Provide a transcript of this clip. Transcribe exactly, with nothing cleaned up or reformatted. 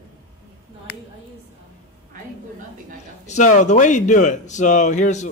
No, I, I use um. I didn't do nothing. I got So the way you do it, so here's.